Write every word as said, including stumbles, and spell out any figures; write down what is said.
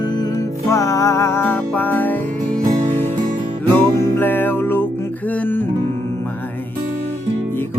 ฝ่าไป ล้มแล้วลุกขึ้นใหม่ อีก.